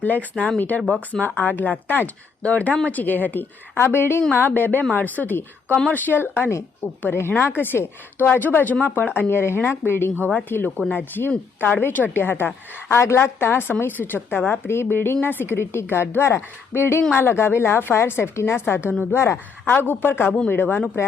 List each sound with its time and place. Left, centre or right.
0.0 s a woman's voice: left